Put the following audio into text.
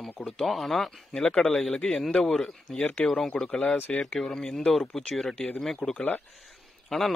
நம்ம கொடுத்தோம். ஆனால் நிலக்கடலைகளுக்கு எந்த ஒரு இயற்கை உரம் கொடுக்கல, செயற்கை உரம், எந்த ஒரு பூச்சி விரட்டி எதுவுமே கொடுக்கல. ஆனால்